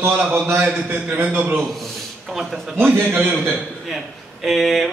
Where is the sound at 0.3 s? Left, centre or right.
Right.